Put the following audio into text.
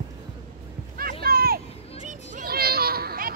Asta e! 5-5!